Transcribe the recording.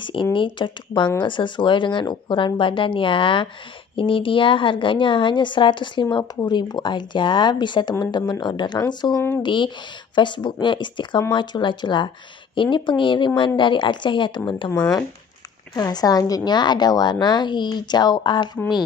Ini cocok banget sesuai dengan ukuran badan ya. Ini dia harganya hanya 150.000 aja. Bisa teman-teman order langsung di Facebooknya Istiqamah Cula Cula. Ini pengiriman dari Aceh ya teman-teman. Nah, selanjutnya ada warna hijau army.